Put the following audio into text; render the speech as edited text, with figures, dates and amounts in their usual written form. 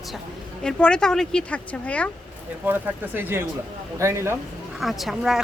আচ্ছা, এরপরে তাহলে কি থাকছে ভাইয়া? এরপরে থাকতেছে এই যে এগুলা উঠাই নিলাম। আচ্ছা, আমরা।